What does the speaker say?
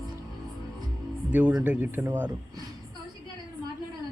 దేవుడు అంటే గిట్టని వారు.